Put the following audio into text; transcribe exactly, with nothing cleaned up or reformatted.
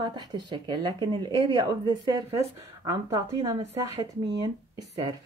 تحت الشكل، لكن ال area of the surface عم تعطينا مساحة مين؟ ال surface.